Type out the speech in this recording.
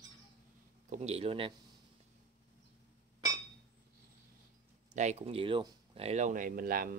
Cũng vậy luôn em. Đây cũng vậy luôn. Đây lâu này mình làm.